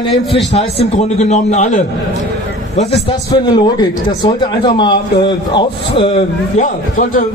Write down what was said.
Impfpflicht heißt im Grunde genommen alle. Was ist das für eine Logik? Das sollte einfach mal sollte